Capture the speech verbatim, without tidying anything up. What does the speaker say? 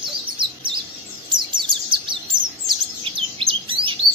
(no speech)